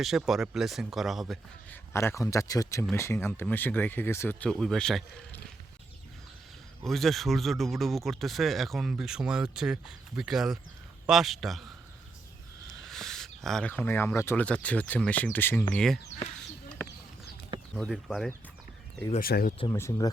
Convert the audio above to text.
এসে পরে প্লেসিং করা হবে। আর এখন যাচ্ছে হচ্ছে মেশিন আনতে, মেশিন রেখে গেছে হচ্ছে ওই বাসায়। ওই যে সূর্য ডুবু ডুবু করতেছে, এখন সময় হচ্ছে বিকাল 5টা। আর এখন এই আমরা চলে যাচ্ছি হচ্ছে মেশিন টেশিং নিয়ে নদীর পাড়ে। এই বাসায় হচ্ছে মেশিন।